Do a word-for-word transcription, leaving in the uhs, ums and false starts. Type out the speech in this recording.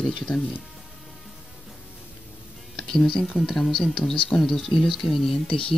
Derecho también. Aquí nos encontramos entonces con los dos hilos que venían tejiendo.